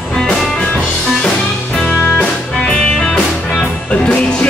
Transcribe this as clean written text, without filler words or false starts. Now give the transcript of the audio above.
Dwi.